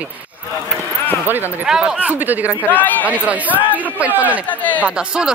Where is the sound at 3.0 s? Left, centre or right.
Right.